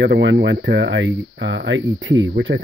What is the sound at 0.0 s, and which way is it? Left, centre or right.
Speech, right.